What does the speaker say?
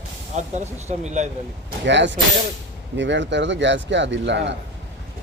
ಆ ಥರ ಸಿಸ್ಟಮ್ ಇಲ್ಲ ಇದರಲ್ಲಿ. ಗ್ಯಾಸ್ಗೆ ನೀವು ಹೇಳ್ತಾ ಇರೋದು ಗ್ಯಾಸ್ಗೆ ಅದಿಲ್ಲ ಅಣ್ಣ.